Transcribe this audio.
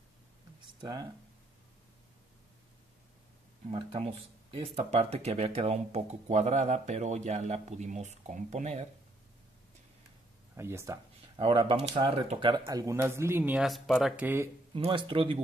Ahí está. Marcamos esta parte que había quedado un poco cuadrada, pero ya la pudimos componer. Ahí está. Ahora vamos a retocar algunas líneas para que nuestro dibujo